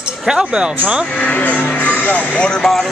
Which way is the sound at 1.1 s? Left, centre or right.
Left.